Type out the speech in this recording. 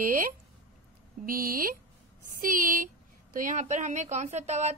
A B C। तो यहाँ पर हमें कौन सा तवा?